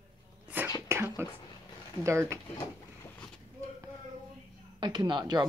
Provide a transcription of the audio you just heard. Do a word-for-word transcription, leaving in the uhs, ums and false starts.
So it kind of looks dark. I cannot draw.